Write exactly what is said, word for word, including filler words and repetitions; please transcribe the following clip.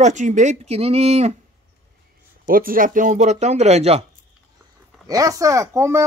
Brotinho bem pequenininho. Outros já tem um brotão grande, ó. Essa, como é